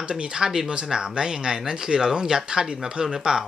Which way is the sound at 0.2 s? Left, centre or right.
Right.